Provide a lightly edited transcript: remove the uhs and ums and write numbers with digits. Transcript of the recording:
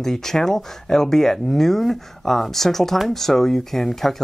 The channel. It'll be at noon Central Time, so you can calculate.